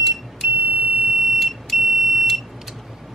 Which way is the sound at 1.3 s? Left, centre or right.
Centre.